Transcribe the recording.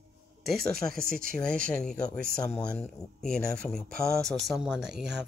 This looks like a situation you got with someone, you know, from your past, or someone that you have.